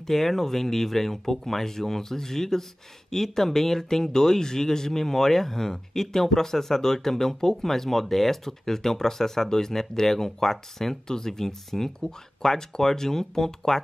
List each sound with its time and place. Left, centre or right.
0.0 s speech: centre